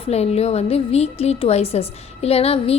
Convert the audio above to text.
ஆஃப்லைன்லேயோ வந்து வீக்லி ட்வைசஸ் இல்லைனா.